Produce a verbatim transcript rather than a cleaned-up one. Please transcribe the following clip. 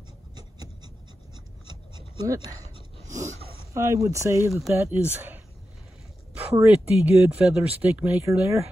But I would say that that is pretty good feather stick maker there.